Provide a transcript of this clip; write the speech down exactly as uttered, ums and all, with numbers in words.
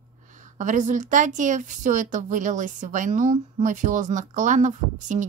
В результате все это вылилось в войну мафиозных кланов в семидесятые.